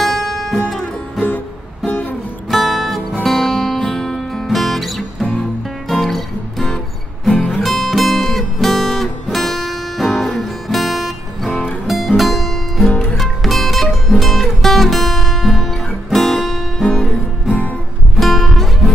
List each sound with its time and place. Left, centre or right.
0.0 s music: centre
1.9 s music: left
2.5 s music: centre
7.3 s music: left
7.6 s music: centre
16.8 s music: left
18.1 s music: centre